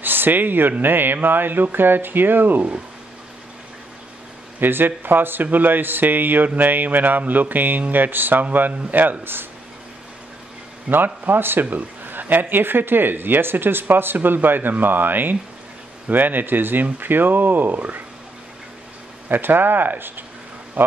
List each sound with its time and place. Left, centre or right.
0.0 s speech: right
4.6 s speech: right
9.2 s speech: right
10.9 s speech: right
19.2 s speech: right
20.8 s speech: right